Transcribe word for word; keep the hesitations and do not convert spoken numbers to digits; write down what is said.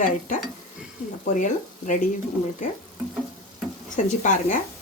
ஆகிட்ட இந்த பொரியல் ரெடி. உங்களுக்கு செஞ்சு பாருங்கள்.